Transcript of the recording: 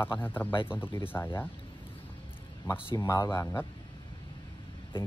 Melakukan yang terbaik untuk diri saya, maksimal banget.